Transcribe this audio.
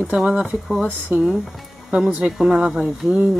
Então ela ficou assim. Vamos ver como ela vai vir.